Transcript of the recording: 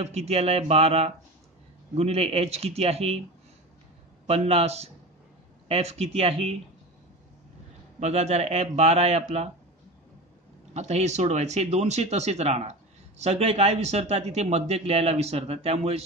किती आला आहे? 12 गुणिले एच किती आहे? 50. एफ किती आहे बघा जरा, एफ 12 आहे आपला. आता हे सोडवायचे, हे 200 तसेच राहणार. सगळे काय विसरतात इथे? मध्यक लिहायला विसरतात, त्यामुळे.